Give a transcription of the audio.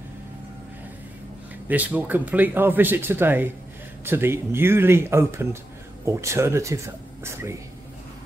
This will complete our visit today to the newly opened Alternative 3.